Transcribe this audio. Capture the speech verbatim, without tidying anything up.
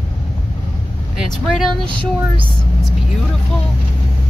And it's right on the shores. It's beautiful.